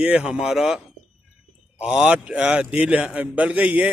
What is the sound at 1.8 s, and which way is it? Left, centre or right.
A man's voice, centre.